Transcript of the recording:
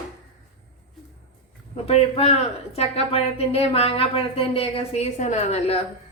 അപ്പോഴിപ്പം ചക്കപ്പഴത്തിന്റെ മാങ്ങാപ്പഴത്തിന്റെയൊക്കെ സീസണാണല്ലോ.